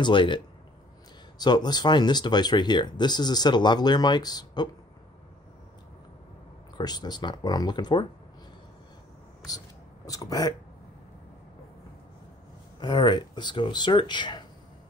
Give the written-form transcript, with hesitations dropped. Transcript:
Translate it. So let's find this device right here. This is a set of lavalier mics. Oh, of course, that's not what I'm looking for. Let's go back. All right, let's go search.